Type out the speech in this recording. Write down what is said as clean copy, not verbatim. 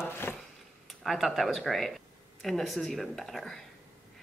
I thought that was great. And this is even better.